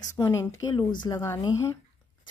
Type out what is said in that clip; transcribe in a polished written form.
Exponent के loose लगाने हैं।